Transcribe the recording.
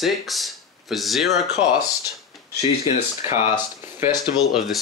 6 for 0 cost. She's going to cast Festival of the